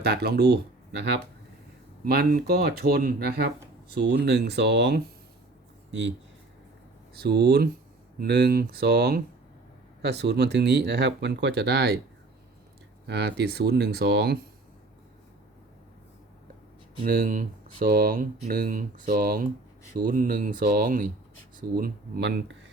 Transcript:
ตัดลองดูนะครับ มันก็ชนนะครับ 0 1 2 นี่ 0 1 2 ถ้า 0 มันถึงนี้นะครับ มันก็จะได้ติด 0 1 2 1 2 1 2 0 1 2 นี่ 0 มัน